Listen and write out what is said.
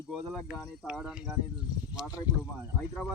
గోదలకు కానీ తాగడానికి కానీ వాటర్ ఇప్పుడు మా హైదరాబాద్.